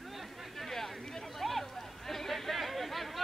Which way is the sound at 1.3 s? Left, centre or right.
Centre.